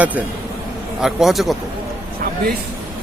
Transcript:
আছেন। আর কহছে কত? 26।